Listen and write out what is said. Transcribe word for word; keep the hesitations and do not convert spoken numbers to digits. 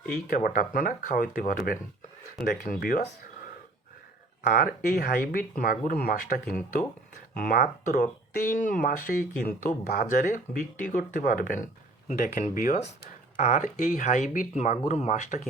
এই খাবারটা আপনারা খাওয়াইতে পারবেন। দেখেন ভিউয়ার্স, আর এই হাইব্রিড মাগুর মাছটা কিন্তু মাত্র তিন মাসেই কিন্তু বাজারে বিক্রি করতে পারবেন। দেখেন ভিউয়ার্স, আর এই হাইব্রিড মাগুর মাছটা।